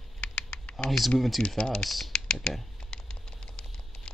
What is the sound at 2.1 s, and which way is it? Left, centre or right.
Computer keyboard, centre.